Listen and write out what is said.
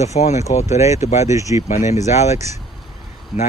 The phone and call today to buy this Jeep. My name is Alex,